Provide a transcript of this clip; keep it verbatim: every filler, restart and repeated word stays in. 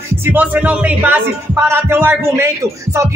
Se você não tem base para teu argumento, só que